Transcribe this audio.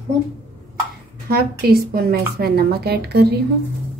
Half tea spoon मैं इसमें नमक ऐड कर रही हूँ।